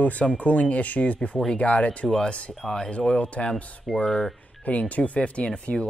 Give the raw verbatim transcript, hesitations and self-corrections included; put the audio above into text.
Some cooling issues before he got it to us. Uh, his oil temps were hitting two fifty in a few